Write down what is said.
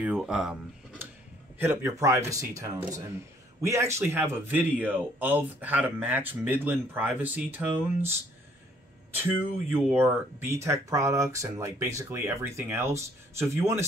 Hit up your privacy tones, and we actually have a video of how to match Midland privacy tones to your BTECH products and like basically everything else. So if you want to